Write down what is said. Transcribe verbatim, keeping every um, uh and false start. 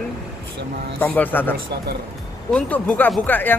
Sama tombol starter. Tombol starter. Untuk buka-buka yang